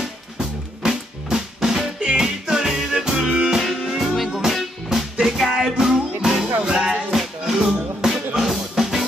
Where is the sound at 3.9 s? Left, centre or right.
Centre.